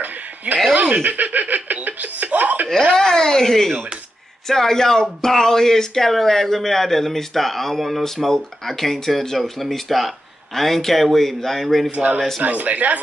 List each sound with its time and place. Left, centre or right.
0.0 s a sound: right
0.7 s snicker: right
2.9 s speech: centre
11.9 s speech: right